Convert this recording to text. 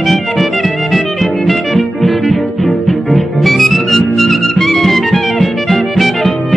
(no speech)